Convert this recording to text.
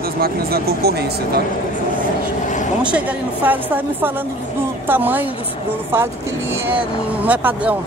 Das máquinas da concorrência, tá? Vamos chegar ali no fardo, você estava me falando do tamanho do fardo, que ele não é padrão.